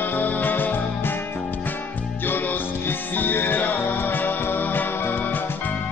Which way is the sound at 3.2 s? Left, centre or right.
Left.